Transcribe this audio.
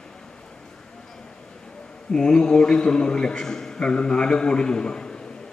3 കോടി 90 ലക്ഷം, രണ്ട് 4 കോടി രൂപ.